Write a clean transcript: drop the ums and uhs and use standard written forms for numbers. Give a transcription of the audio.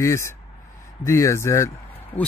ديزل.